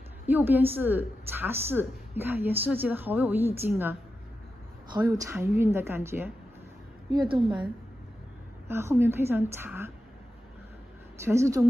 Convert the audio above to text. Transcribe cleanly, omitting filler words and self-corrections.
右边是茶室，你看也设计的好有意境啊，好有禅韵的感觉。月洞门，然后后面配上茶，全是中。